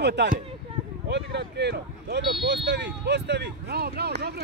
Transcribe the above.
Tane. Odigrat Keno. Dobro, postavi, postavi. Bravo, bravo, dobro.